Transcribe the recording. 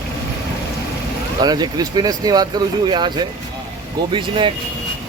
અને જે ક્રિસ્પીનેસની વાત કરું છું એ આ છે. કોબીજને.